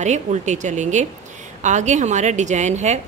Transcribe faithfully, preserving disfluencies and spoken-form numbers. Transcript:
उल्टे चलेंगे। आगे हमारा डिजाइन है।